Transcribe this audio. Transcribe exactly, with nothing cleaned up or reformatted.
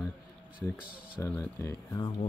Six, seven, eight. Oh, well.